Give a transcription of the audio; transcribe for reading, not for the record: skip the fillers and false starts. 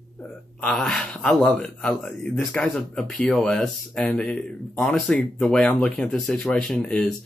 I love it. This guy's a POS, and honestly, the way I'm looking at this situation is